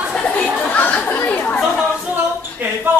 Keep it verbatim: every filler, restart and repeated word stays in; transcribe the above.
收头收头，给报。